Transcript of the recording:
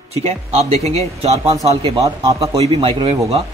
ठीक है, आप देखेंगे 4-5 साल के बाद आपका कोई भी माइक्रोवेव होगा।